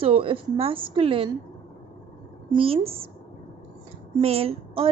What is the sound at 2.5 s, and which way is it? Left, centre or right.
Speech, right.